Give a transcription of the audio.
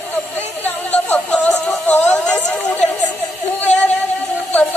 A big round of applause to all the students who were.